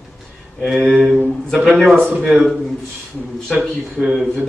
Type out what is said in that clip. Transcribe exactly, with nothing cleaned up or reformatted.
Zabraniała sobie wszelkich wydatków.